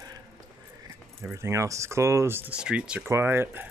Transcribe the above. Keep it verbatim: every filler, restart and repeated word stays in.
Everything else is closed. The streets are quiet.